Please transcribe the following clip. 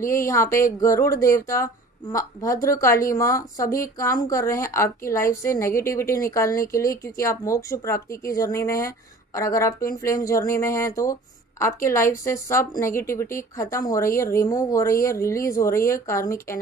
लिए यहाँ पे गरुड़ देवता, भद्रकाली माँ सभी काम कर रहे हैं आपकी लाइफ से नेगेटिविटी निकालने के लिए, क्योंकि आप मोक्ष प्राप्ति की जर्नी में हैं और अगर आप twin flame journey में हैं तो आपके लाइफ से सब नेगेटिविटी ख़त्म हो रही है, रिमूव हो रही है, रिलीज़ हो रही है कार्मिक।